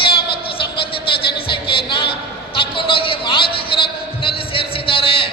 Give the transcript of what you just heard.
ಮತ್ತು ಸಂಬಂಧಿತ ಜನಸಂಖ್ಯೆಯನ್ನ ತಕೊಂಡೋಗಿ ಮಾದಿಗರ ಗುಂಪಿನಲ್ಲಿ ಸೇರಿಸಿದ್ದಾರೆ.